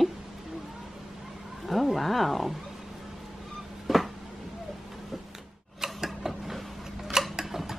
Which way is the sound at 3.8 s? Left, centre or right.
Centre.